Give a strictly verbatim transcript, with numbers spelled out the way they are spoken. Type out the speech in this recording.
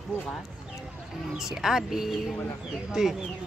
Bukas? Ayan si Abby. fifty.